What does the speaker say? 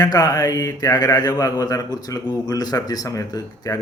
ഞാൻ ഈ ത്യാഗരാജ ഭാഗവതരെ കുറിച്ചുള്ള ഗൂഗിളിൽ സെർച്ച് ചെയ്ത സമയത്ത്.